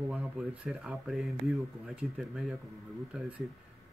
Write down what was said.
Van a poder ser aprehendidos con H intermedia, como me gusta decir.